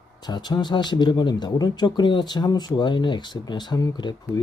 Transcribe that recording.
자, 1041번입니다. 오른쪽 그림같이 함수 y는 x분의 3 그래프.